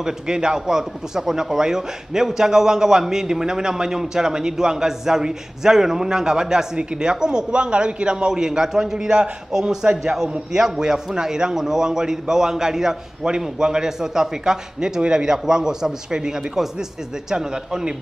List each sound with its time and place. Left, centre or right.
0.0 s a man's voice: centre